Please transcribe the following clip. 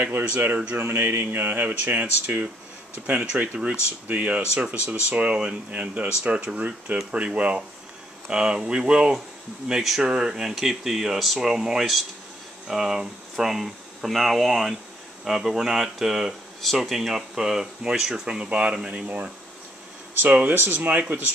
Stragglers that are germinating have a chance to penetrate the roots, the surface of the soil, and start to root pretty well. We will make sure and keep the soil moist from now on, but we're not soaking up moisture from the bottom anymore. So this is Mike with the